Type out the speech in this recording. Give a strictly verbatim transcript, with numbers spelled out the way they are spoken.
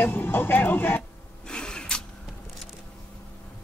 Okay, okay.